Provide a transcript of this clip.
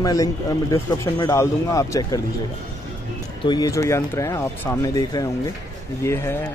मैं link description में डाल दूंगा, आप चेक कर लीजिएगा। तो ये जो यंत्र हैं आप सामने देख रहे होंगे, ये है।